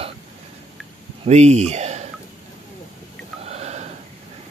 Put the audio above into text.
Wih.